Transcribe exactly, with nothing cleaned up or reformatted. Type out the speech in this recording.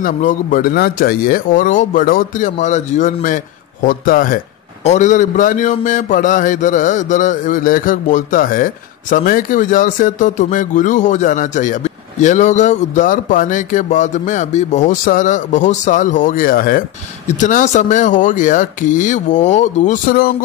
हम लोग बढ़ना चाहिए और वो बढ़ोतरी हमारा जीवन में होता है। और इधर इब्रानियों में पढ़ा है, इधर इधर लेखक बोलता है, समय के विचार से तो तुम्हें गुरु हो जाना चाहिए। अभी ये लोग उद्धार पाने के बाद में अभी बहुत सारा बहुत साल हो गया है, इतना समय हो गया कि वो दूसरों को।